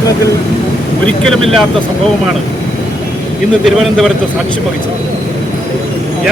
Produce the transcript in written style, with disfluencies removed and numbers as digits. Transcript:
ഒരിക്കലുമില്ലാത്ത സംഭവമാണ് ഇന്ന് തിരുവനന്തപുരത്ത് സാക്ഷ്യം വഹിച്ചത്.